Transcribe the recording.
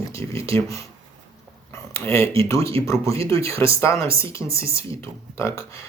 Які йдуть і проповідують Христа на всі кінці світу. Так?